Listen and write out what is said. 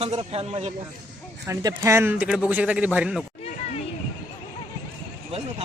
जरा फॅन माझ्या. आणि त्या फॅन तिकडे बघू शकता किती भारी नको.